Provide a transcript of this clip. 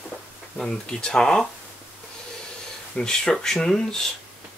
And guitar. Instructions.